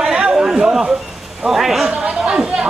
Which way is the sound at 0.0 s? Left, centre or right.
Centre.